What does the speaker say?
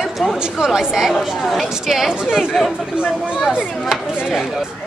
Portugal, I said. Next year.